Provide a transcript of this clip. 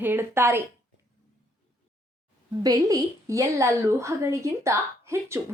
ಹೇಳುತ್ತಾರೆ. ಬೆಳ್ಳಿ ಎಲ್ಲ ಲೋಹಗಳಿಗಿಂತ ಹೆಚ್ಚು.